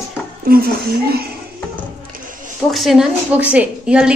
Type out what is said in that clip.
पोक्से नानी, पोक्से।